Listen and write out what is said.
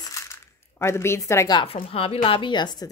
Are the beads that I got from Hobby Lobby yesterday.